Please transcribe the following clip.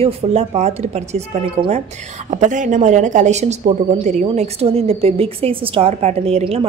ஃபுல்லாக பார்த்துட்டு பர்ச்சேஸ் பண்ணிக்கோங்க. அப்போ தான் என்ன மாதிரியான கலெக்ஷன்ஸ் போட்டிருக்கோன்னு தெரியும். நெக்ஸ்ட் வந்து இந்த big size star pattern இயரிங்கில்.